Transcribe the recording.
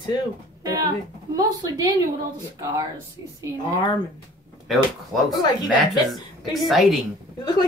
Too. Yeah, mostly Daniel with all the scars he's seen. Arm. It was close. Looked like he got Match was exciting. It looked like.